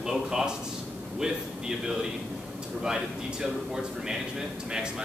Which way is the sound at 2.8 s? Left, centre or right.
Centre.